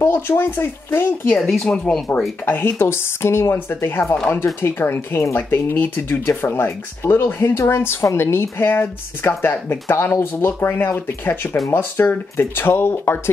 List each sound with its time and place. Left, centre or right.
0.0 s speech: left
1.3 s speech: centre
2.4 s speech: left